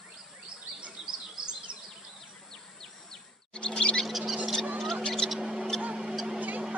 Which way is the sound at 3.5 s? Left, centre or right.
Left.